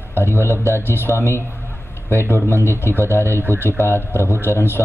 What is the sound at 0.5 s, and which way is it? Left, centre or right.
Speech, left.